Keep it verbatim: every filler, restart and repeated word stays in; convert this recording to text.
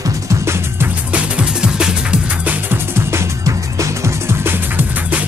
(no speech)